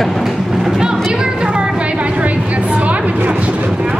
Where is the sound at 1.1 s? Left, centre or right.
Centre.